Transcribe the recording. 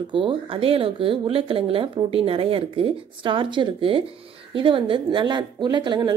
இருக்கோ அதே அளவுக்கு உருளைக்கிழங்குல ப்ரோட்டீன் நிறைய இருக்குது, ஸ்டார்ச்சும் இருக்குது. இதை வந்து நல்லா உருளைக்கிழங்கு நல்லா.